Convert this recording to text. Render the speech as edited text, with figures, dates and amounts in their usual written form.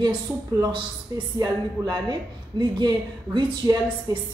Gen sou planch spesyal li pou l ale, li gen rityèl spesyal.